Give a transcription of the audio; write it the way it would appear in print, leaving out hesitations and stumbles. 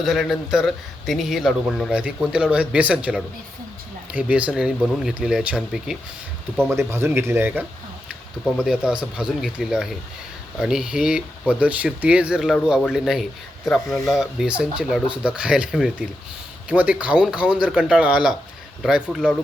झाल्यानंतर त्यांनी हे लाडू बनवणार आहेत. हे कोणते लाडू आहेत? बेसनचे लाडू. बेसनचे लाडू. हे बेसन यांनी बनवून घेतलेले आहे छानपैकी. तुपामध्ये भाजून घेतलेले आहे का? हो. तुपामध्ये आता असं भाजून घेतलेलं आहे. आणि हे पद्धतशीर ते जर लाडू आवडले नाही तर आपल्याला बेसनचे लाडूसुद्धा खायला मिळतील, किंवा ते खाऊन खाऊन जर कंटाळा आला, ड्रायफ्रूट लाडू.